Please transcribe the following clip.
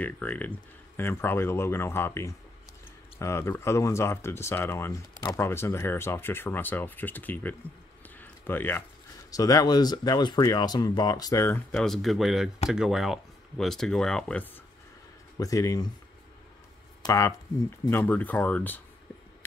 Get graded. And then probably the Logan O'Hoppe. The other ones I'll have to decide on. I'll probably send the Harris off just for myself, just to keep it. But yeah, so that was pretty awesome box there. That was a good way to go out, was to go out with hitting 5 numbered cards.